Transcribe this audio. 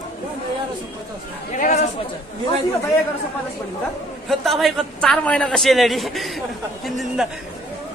1150। कतिको भयो 1150 भन्नु त? तपाईँको 4 महिनाको सेलेरी 3 दिन।